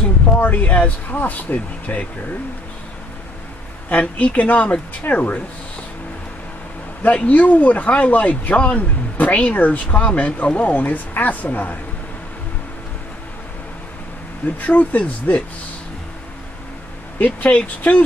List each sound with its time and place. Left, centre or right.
0.4 s speech: left
3.9 s speech: left
7.0 s speech: left
14.6 s speech: left
17.2 s speech: left